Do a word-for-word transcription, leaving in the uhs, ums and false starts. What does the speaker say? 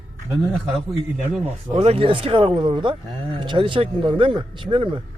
Ben öyle karakol ileride olması lazım. Oradaki eski karakol var orada. He. Çayını çek bunların değil mi? İçmeyelim mi?